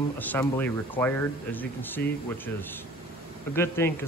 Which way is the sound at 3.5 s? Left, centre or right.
Centre.